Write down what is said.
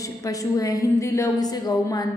पशु है। हिंदी लोग इसे गौ मानते।